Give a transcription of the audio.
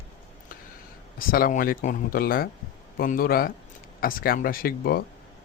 আসসালামু আলাইকুম রহমতুল্লাহ। বন্ধুরা, আজকে আমরা শিখব।